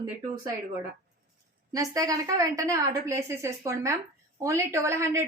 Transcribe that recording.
ఉంది two side కూడా. నచ్చితే కనుక వెంటనే ఆర్డర్ ప్లేస్ చేసేసుకోండి ma'am. Only 1200.